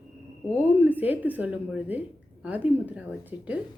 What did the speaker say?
ஓம்னு சேர்த்து சொல்லும் பொழுது ஆதிமுத்ரா வச்சுட்டு.